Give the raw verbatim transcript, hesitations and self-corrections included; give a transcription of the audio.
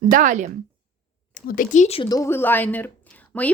Далі, отакий чудовий лайнер. Мої.